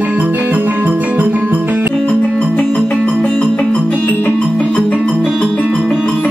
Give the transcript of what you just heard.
(no speech)